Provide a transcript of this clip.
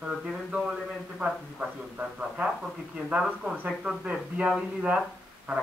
Pero tienen doblemente participación, tanto acá, porque quien da los conceptos de viabilidad para